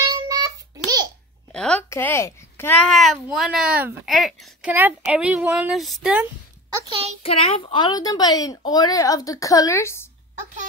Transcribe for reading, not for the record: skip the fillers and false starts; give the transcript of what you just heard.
Split. Okay. Can I have one of? Can I have every one of them? Okay. Can I have all of them, but in order of the colors? Okay.